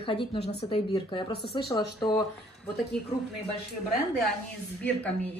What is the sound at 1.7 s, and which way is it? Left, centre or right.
Speech, centre.